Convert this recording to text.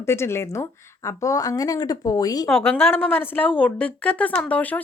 ഇട്ടിട്ടില്ലായിരുന്നു. അപ്പോൾ അങ്ങനെ അങ്ങോട്ട് പോയി. മുഖം കാണുമ്പോൾ മനസ്സിലാവും ഒടുക്കത്തെ സന്തോഷവും.